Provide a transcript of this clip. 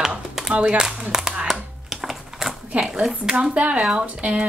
All we got from the side. Okay, let's dump that out and